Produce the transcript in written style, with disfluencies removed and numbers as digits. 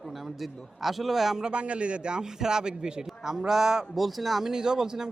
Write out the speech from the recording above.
Tournament জিতবো। আসলে ভাই আমরা বাঙালি জাতি, আমাদের আবেগ বেশি। আমরা বলছিলাম, আমি নিজেও বলছিলাম।